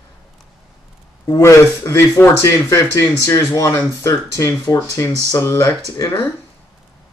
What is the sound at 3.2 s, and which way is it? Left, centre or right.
Speech, left.